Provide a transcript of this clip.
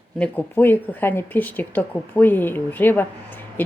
Не купує, кохані, пішті, хто купує і вжива. І